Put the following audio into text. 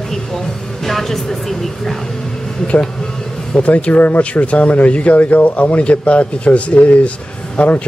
People, not just the seaweed crowd. Okay. Well, thank you very much for your time. I know you got to go. I want to get back because it is, I don't care.